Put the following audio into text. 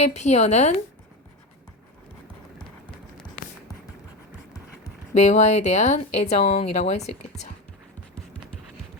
피어난 매화에 대한 애정이라고 할 수 있겠죠.